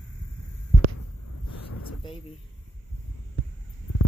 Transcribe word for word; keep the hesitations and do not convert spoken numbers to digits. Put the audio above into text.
It's a baby.